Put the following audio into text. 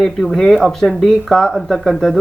Tube है, option D ಕಾ ಅಂತಕ್ಕಂಥದ್ದು.